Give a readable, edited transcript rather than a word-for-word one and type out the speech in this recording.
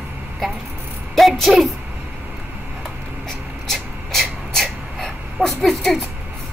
Okay. Dead cheese! Where's the cheese?